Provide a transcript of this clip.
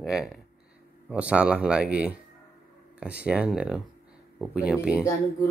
Oh, salah lagi. Kasihan deh lo. Upin Ipin. Pendidikan guru.